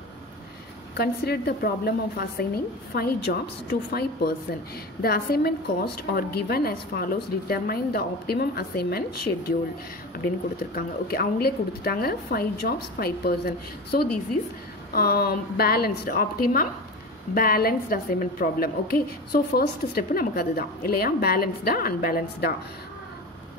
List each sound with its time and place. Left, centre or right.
0.9 s a woman's voice: left
10.2 s a woman's voice: left
17.3 s a woman's voice: left